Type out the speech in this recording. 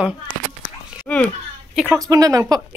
I Crocs bun na nang pawh.